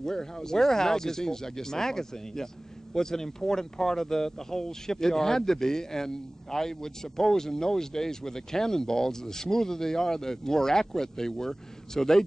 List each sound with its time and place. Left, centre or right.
0.0 s speech: centre